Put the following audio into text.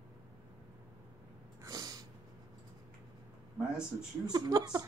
Massachusetts.